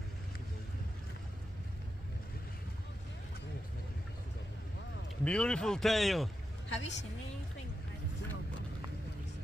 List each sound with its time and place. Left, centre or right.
5.2 s a man's voice: centre
6.7 s a woman's voice: left